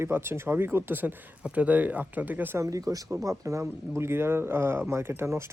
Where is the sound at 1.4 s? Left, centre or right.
Right.